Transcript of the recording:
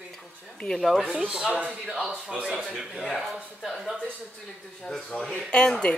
Biologisch. Vrouwtje die er alles van weet en die alles vertelt. En dat is natuurlijk dus juist Dat is wel hip. En dit.